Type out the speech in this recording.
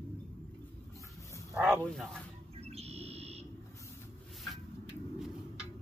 Probably not.